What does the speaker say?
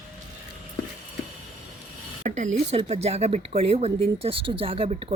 ಅಲ್ಲಿ ಸ್ವಲ್ಪ ಜಾಗ ಬಿಟ್ಕೊಳ್ಳಿ, 1 ಇಂಚಷ್ಟು ಜಾಗ ಬಿಟ್ಕೊಳ್ಳಿ.